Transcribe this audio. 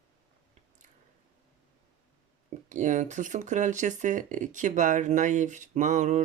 Tılsım Kraliçesi kibar, naif, mağrur.